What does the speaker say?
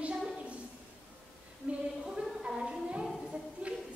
Jamais existé. Mais revenons à la genèse de cette terrible.